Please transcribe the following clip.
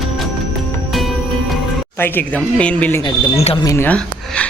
పైకి ఎక్కుదాం, main building ఎక్కుదాం ఇంకా మెయిన్గా.